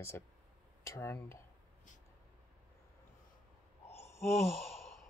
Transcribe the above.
Is it turned? Oh.